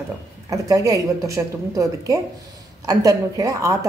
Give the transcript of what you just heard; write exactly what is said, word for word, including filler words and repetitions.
ಅದು. ಅದಕ್ಕಾಗಿ ಐವತ್ತು ವರ್ಷ ತುಂಬಿತು ಅದಕ್ಕೆ ಅಂತನೂ ಹೇಳಿ ಆ.